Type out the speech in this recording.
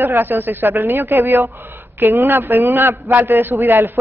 Relación sexual, pero el niño que vio que en una parte de su vida él fue